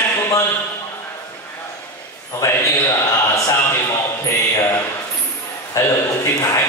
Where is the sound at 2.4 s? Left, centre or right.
Left.